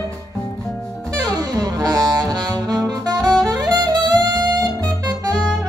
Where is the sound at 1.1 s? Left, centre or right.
Right.